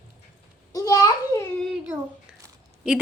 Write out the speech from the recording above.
ಇದು.